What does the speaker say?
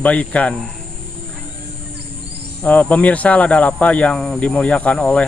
Kebaikan. Pemirsa Ladalapa yang dimuliakan oleh